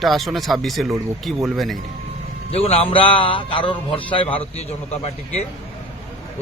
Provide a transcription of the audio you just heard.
আসনে 26-এ লড়বো, কি বলবেন এই নিয়ে? দেখুন, আমরা কারোর ভরসায় ভারতীয় জনতা পার্টিকে।